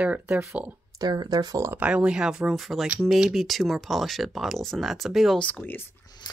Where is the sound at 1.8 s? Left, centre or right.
Centre.